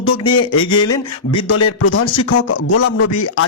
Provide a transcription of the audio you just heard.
উদ্যোগ নিয়ে এগিয়ে এলেন বিদ্যালয়ের প্রধান শিক্ষক গোলাম নবী।